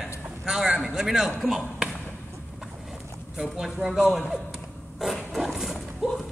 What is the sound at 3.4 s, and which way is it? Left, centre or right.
Speech, centre.